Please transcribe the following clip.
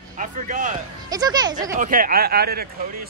I forgot. It's okay, it's okay. Okay, I added a Cody.